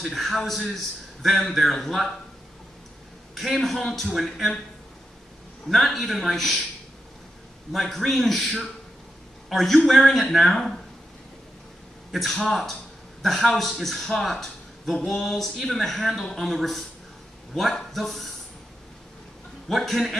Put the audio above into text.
Houses, then their came home to an empty, not even my green shirt. Are you wearing it now? It's hot. The house is hot. The walls, even the handle on the roof. What the f? What can